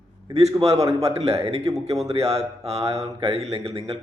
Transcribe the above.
നിതീഷ് കുമാർ പറഞ്ഞു, പറ്റില്ല, എനിക്ക് മുഖ്യമന്ത്രി ആകാൻ കഴിയില്ലെങ്കിൽ നിങ്ങൾ